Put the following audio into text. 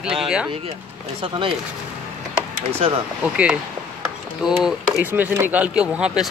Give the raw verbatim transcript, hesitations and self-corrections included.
लेके गया। ये क्या ऐसा था ना, ये ऐसा था। ओके, तो इसमें से निकाल के वहाँ पे।